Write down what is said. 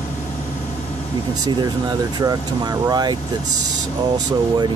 You can see there's another truck to my right that's also waiting.